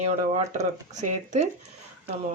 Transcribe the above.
வாட்டரை சேர்த்து நம்ம.